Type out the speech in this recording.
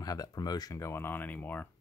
Have that promotion going on anymore.